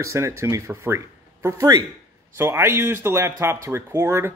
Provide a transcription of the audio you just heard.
Sent it to me for free. For free! So I used the laptop to record.